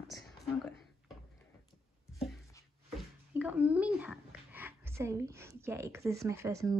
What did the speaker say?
I got Minhyuk. So yay, because this is my first